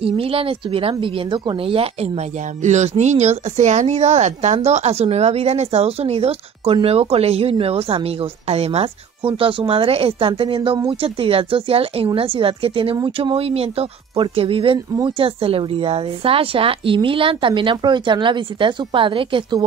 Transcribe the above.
y Milan estuvieran viviendo con ella en Miami. Los niños se han ido adaptando a su nueva vida en Estados Unidos con nuevo colegio y nuevos amigos. Además, junto a su madre están teniendo mucha actividad social en una ciudad que tiene mucho movimiento porque viven muchas celebridades. Sasha y Milan también aprovecharon la visita de su padre, que estuvo